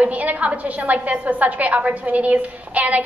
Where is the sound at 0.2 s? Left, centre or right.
Right.